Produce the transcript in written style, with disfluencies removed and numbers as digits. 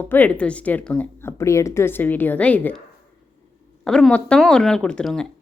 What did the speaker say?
அப்போ எடுத்து வச்சுட்டே இருப்பேங்க. அப்படி எடுத்து வச்ச வீடியோ தான் இது. அப்புறம் மொத்தமாக ஒரு நாள் கொடுத்துருவோங்க.